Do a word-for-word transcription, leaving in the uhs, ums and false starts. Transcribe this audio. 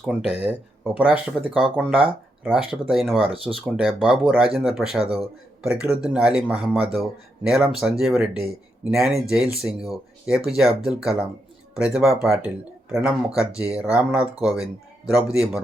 చూసుకుంటే ఉపరాష్ట్రపతి కాకుండా రాష్ట్రపతి అయిన వారు చూసుకుంటే బాబు రాజేంద్ర ప్రసాద్, ఫక్రుద్దీన్ అలీ మహమ్మద్, నీలం సంజీవరెడ్డి, జ్ఞాని జైల్ సింగ్, ఏపీజే అబ్దుల్ కలాం, ప్రతిభా పాటిల్, ప్రణబ్ ముఖర్జీ, రామ్నాథ్ కోవింద్, ద్రౌపది ముర్ము.